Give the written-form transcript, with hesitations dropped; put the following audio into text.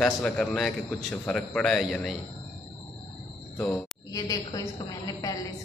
फैसला करना है कि कुछ फ़र्क पड़ा है या नहीं। तो ये देखो, इसको मैंने पहले।